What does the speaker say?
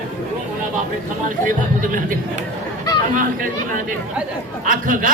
ओ म्हणा बापरे, कमाल करी बापू तुम्ही आते, कमाल करी तुम्ही आते. अख्खं.